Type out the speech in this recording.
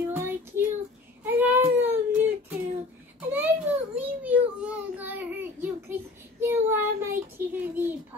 You are cute, and I love you too. And I won't leave you alone or hurt you because you are my cutie pie.